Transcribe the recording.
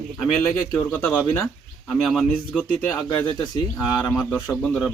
আমি এর লাগে কেউর কথা ভাবি না, আমি আমার নিজ গতিতে আগায় যাইতেছি। আর আমার দর্শক বন্ধুরা।